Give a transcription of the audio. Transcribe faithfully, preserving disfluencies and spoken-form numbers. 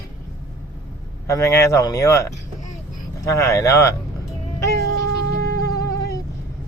ทำยังไงสองนิ้วอ่ะ ถ้าหายแล้วอ่ะ